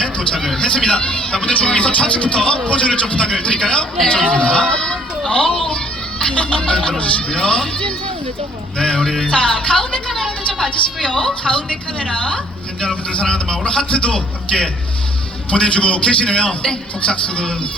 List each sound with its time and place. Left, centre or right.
0.0 s a sound: left
0.3 s speech: centre
0.6 s a man's voice: left
1.8 s music: left
2.6 s a man's voice: left
6.7 s a man's voice: left
10.7 s a man's voice: left